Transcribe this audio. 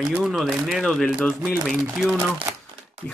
1 de enero del 2021. Y